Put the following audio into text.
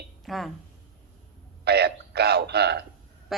ค่ะ 895